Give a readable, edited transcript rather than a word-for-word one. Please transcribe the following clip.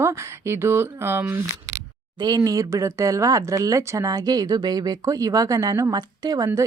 ಇದು ಅದೇ ನೀರು ಬಿಡುತ್ತೆ ಅಲ್ವಾ, ಅದರಲ್ಲೇ ಚೆನ್ನಾಗಿ ಇದು ಬೇಯಬೇಕು. ಇವಾಗ ನಾನು ಮತ್ತೆ ಒಂದು